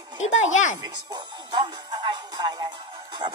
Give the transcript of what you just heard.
Iba yan. Facebook. Iba ang ating bayan.